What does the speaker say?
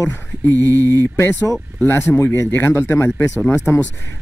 Y peso la hace muy bien. Llegando al tema del peso, ¿no? Estamos